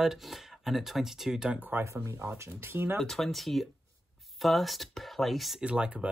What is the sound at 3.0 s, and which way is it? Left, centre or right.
Speech, centre.